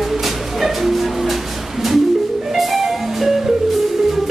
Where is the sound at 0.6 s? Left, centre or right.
Centre.